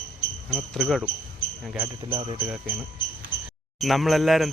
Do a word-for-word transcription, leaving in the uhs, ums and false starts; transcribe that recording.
ആണ് ത്രികടു. ഞാൻ കേട്ടിട്ടില്ല, ആദ്യമായിട്ട് കേൾക്കുകയാണ്. നമ്മളെല്ലാവരും.